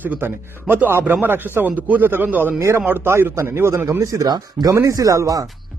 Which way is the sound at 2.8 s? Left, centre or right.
Right.